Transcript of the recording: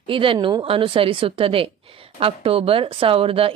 ಇದನ್ನು ಅನುಸರಿಸುತ್ತದೆ. ಅಕ್ಟೋಬರ್ ಸಾವಿರದ